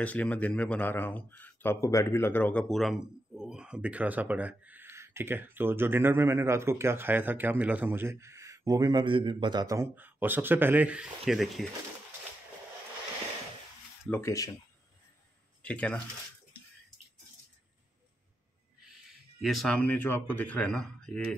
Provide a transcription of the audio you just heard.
इसलिए मैं दिन में बना रहा हूँ। तो आपको बेड भी लग रहा होगा पूरा बिखरा सा पड़ा है, ठीक है। तो जो डिनर में मैंने रात को क्या खाया था, क्या मिला था मुझे, वो भी मैं बताता हूँ। और सबसे पहले ये देखिए लोकेशन, ठीक है ना। ये सामने जो आपको दिख रहा है ना, ये।